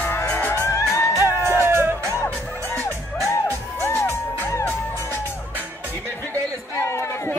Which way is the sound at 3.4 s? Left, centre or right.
Left.